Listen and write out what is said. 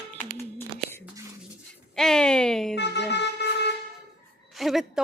এই যে, এবার।